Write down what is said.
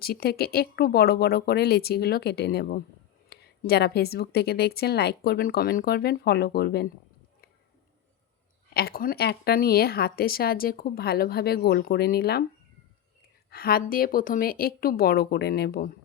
থেকে একটু বড় বড় করে লেচিগুলো কেটে নেব। যারা ফেসবুক থেকে দেখছেন লাইক করবেন, কমেন্ট করবেন, ফলো করবেন। এখন একটা নিয়ে হাতের সাহায্যে খুব ভালোভাবে গোল করে নিলাম। হাত দিয়ে প্রথমে একটু বড় করে নেব।